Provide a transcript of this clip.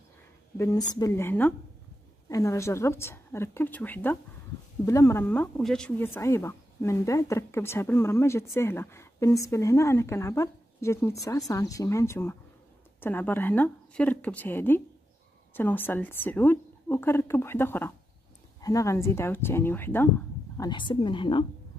بالنسبة لهنا أنا راه جربت ركبت وحده بلا مرمى وجات شوية صعيبة، من بعد ركبتها بالمرمى جات سهلة. بالنسبة لهنا أنا كنعبر جاتني 9 سنتيم، ها نتوما تنعبر هنا فين ركبت هذه تنوصل ل9 وكنركب وحده أخرى. هنا غنزيد عاوتاني وحده، غنحسب من هنا.